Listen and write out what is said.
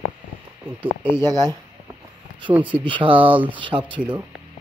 কিন্তু এই জায়গায় শুনছি বিশাল সাপ ছিল।